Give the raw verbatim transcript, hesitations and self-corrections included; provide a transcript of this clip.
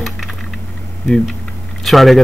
You try to get